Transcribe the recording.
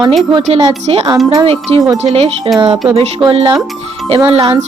অনেক হোটেল আছে, আমরাও একটি হোটেলে প্রবেশ করলাম এবং লাঞ্চ।